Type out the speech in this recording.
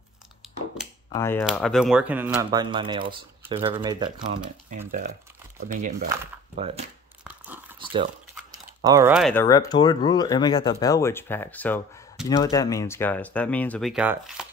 I've been working and not biting my nails, so whoever made that comment, and I've been getting better, but still. All right, the Reptoid Ruler, and we got the Bell Witch pack. So you know what that means, guys. That means that we got